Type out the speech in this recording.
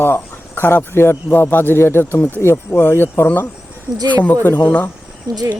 খারাপ রেট বা বাজে রেটের তুমি ইয়ে পারো না? জি। সম্মুখীন হও না? জি।